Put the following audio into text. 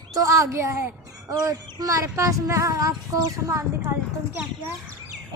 तो आ गया है। और हमारे पास, मैं आपको सामान दिखा देता हूँ क्या क्या है।